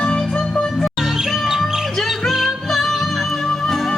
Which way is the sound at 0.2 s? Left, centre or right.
Centre.